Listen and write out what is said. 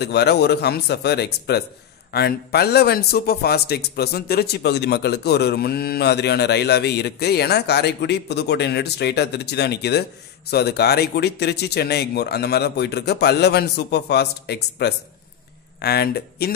வர ஒரு Humsafar express. And Pallavan super fast எக்ஸ்பிரஸும் Trichy பகுதி மக்களுக்கு ஒரு முன்மாதிரியான ரயிலாகவே இருக்குது. ஏன்னா காரைக்குடி புதுக்கோட்டை நின்றுட்டு ஸ்ட்ரைட்டாக திருச்சி தான் நிற்கிது. ஸோ அது காரைக்குடி, திருச்சி, சென்னை எக்மோர் அந்த மாதிரி தான் போயிட்டு இருக்கு Pallavan super fast express. And இந்த